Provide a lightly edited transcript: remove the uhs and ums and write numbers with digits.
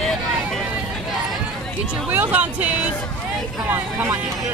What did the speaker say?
Get your wheels on twos. Come on, come on.